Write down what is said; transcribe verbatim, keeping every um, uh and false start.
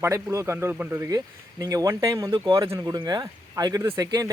படைப்புழுவை control பண்ணுறதுக்கு நீங்கள் one time வந்து கோரஜன் கொடுங்க. அதுக்கடுத்து செகண்ட்.